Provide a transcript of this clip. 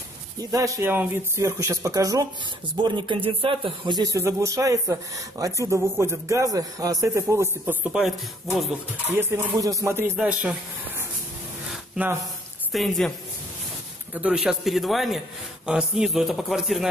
И дальше я вам вид сверху сейчас покажу. Сборник конденсата. Вот здесь все заглушается. Отсюда выходят газы, а с этой полости поступает воздух. Если мы будем смотреть дальше на стенде, который сейчас перед вами, снизу это поквартирное.